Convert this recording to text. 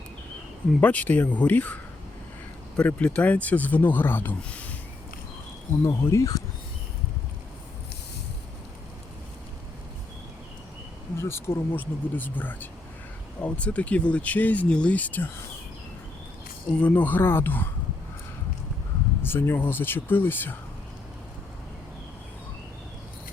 Бачите, як горіх переплітається з виноградом. Воно горіх. Вже скоро можна буде збирати. А оце такі величезні листя винограду. За нього зачепилися.